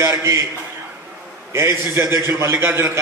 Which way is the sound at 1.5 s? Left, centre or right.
Right.